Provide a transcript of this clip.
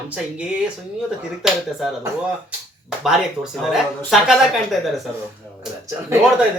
ಮಂಚ ಹಿಂಗೇ ಸುಯ್ಯತ ತಿರುಗ್ತಾ ಇರುತ್ತೆ ಸರ್. ಅದು ಭಾರಿಯಾಗಿ ತೋರಿಸಿದ್ದಾರೆ, ಸಖತ್ತಾಗಿ ಕಾಣ್ತಾ ಇದ್ದಾರೆ ಸರ್. ನೋಡ್ತಾ ಇದ್ದಾರೆ.